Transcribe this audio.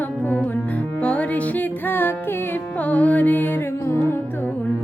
আপন, পর সে থাকে পরের মতন।